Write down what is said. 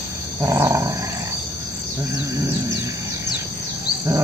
(no speech)